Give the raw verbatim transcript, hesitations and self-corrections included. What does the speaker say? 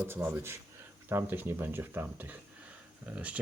Co ma być w tamtych, nie będzie w tamtych. Z